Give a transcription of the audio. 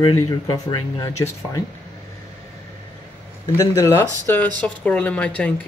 Really recovering just fine. And then the last soft coral in my tank